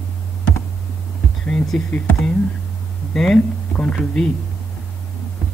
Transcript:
2015, then Ctrl V.